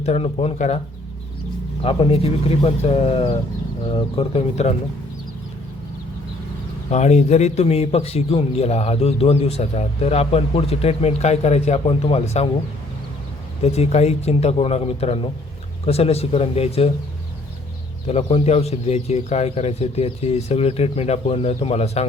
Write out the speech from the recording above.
मित्रांनो, फोन करा. आपण याची विक्री पण करतोय मित्रांनो. आणि जरी तुम्ही पक्षी घेऊन गेला हा 2 दिवसाचा, तर आपण पुढची ट्रीटमेंट काय करायची आपण तुम्हाला सांगू. त्याची काही चिंता करू नका मित्रांनो. कसं लसीकरण द्यायचं, त्याला कोणते औषध द्यायचे, काय करायचं, त्याची सगळी ट्रीटमेंट आपण तुम्हाला सांग.